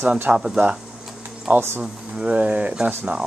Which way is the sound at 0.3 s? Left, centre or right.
Right.